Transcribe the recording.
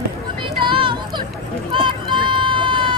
Pembina unggul. Hormat.